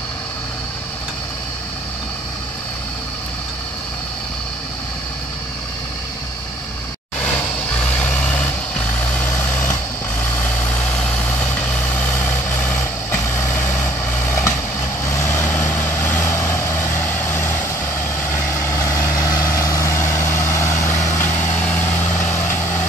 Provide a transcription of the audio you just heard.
(no speech)